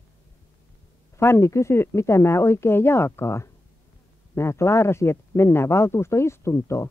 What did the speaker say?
Fanni kysy, mitä mää oikee jaakaa. Mää klaarasi, et mennää valtuustoistuntoo.